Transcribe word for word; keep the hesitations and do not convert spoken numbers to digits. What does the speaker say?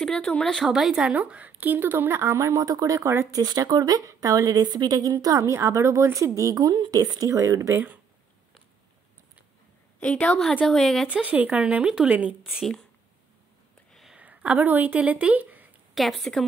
রেসিপিটা তোমরা সবাই জানো, কিন্তু তোমরা আমার মতো করে করার চেষ্টা করবে, তাহলে রেসিপিটা কিন্তু আমি আবারও বলছি দ্বিগুণ টেস্টি হয়ে উঠবে। এইটাও ভাজা হয়ে গেছে, সেই কারণে আমি তুলে নিচ্ছি। আবার ওই তেলেতেই ক্যাপসিকাম।